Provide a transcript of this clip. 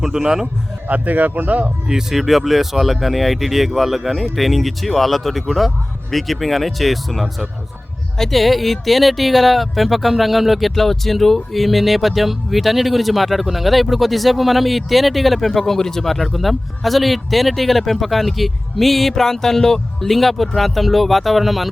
కుంటున్నాను. అంతేకాకుండా ఈ సిడబ్ల్యూఎస్ వాళ్ళకి కానీ ఐటీడీఏ వాళ్ళకి కానీ ట్రైనింగ్ ఇచ్చి వాళ్ళతోటి కూడా బీ కీపింగ్ అనేది చేయిస్తున్నాను సార్. అయితే ఈ తేనెటీగల పెంపకం రంగంలోకి ఎట్లా వచ్చిండ్రు, ఈ మీ నేపథ్యం, వీటన్నిటి గురించి మాట్లాడుకున్నాం కదా. ఇప్పుడు కొద్దిసేపు మనం ఈ తేనెటీగల పెంపకం గురించి మాట్లాడుకుందాం. అసలు ఈ తేనెటీగల పెంపకానికి మీ ఈ ప్రాంతంలో, లింగాపూర్ ప్రాంతంలో వాతావరణం